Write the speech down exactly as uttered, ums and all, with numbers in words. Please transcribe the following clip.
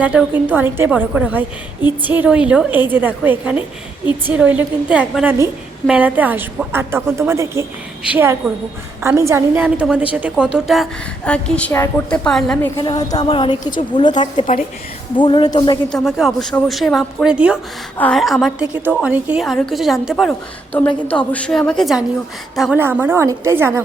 মেলাটাও কিন্তু অনেকটাই বড় করে হয়। ইচ্ছে রইল, এই যে দেখো এখানে ইচ্ছে রইল কিন্তু একবার আমি মেলাতে আসবো আর তখন তোমাদেরকে শেয়ার করব। আমি জানি না আমি তোমাদের সাথে কতটা কি শেয়ার করতে পারলাম, এখানে হয়তো আমার অনেক কিছু ভুলও থাকতে পারে। ভুল হলে তোমরা কিন্তু আমাকে অবশ্য অবশ্যই মাফ করে দিও। আর আমার থেকে তো অনেকেই আরও কিছু জানতে পারো, তোমরা কিন্তু অবশ্যই আমাকে জানিও, তাহলে আমারও অনেকটাই জানা।